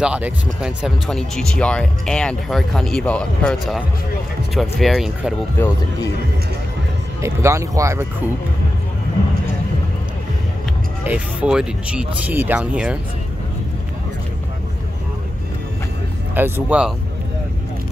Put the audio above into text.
Exotics, McLaren 720 GTR and Huracan Evo Aperta. These two are very incredible builds indeed. A Pagani Huayra Coupe. A Ford GT down here as well.